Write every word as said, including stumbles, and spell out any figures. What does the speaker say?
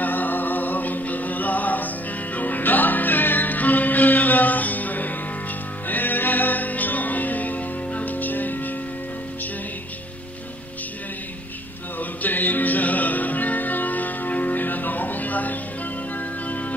Out the last, though nothing could be less strange. In entropy, no change, no change, no change, no danger. In a normal life.